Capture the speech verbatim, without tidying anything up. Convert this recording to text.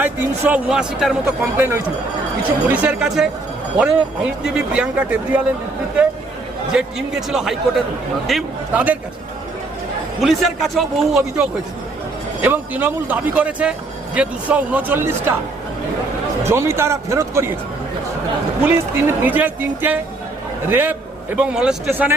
প্রায় তিনশো উনআশিটার মতো কমপ্লেন হয়েছিল কিছু পুলিশের কাছে। পরে আইনজীবী প্রিয়াঙ্কা টিবরেওয়ালের নেতৃত্বে যে টিম গেছিল, হাইকোর্টের টিম, তাদের কাছে, পুলিশের কাছেও বহু অভিযোগ হয়েছে এবং তৃণমূল দাবি করেছে যে দুশো উনচল্লিশটা জমি তারা ফেরত করিয়েছে। পুলিশ নিজে তিনটে রেপ এবং মলেস্টেশনে।